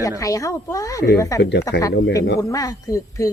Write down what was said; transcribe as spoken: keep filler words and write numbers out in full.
อยากให้เฮาตัว เออ ว่าซั่น เพิ่นอยากให้เนาะแม่ เป็น เนาะ บุญมาถือถือ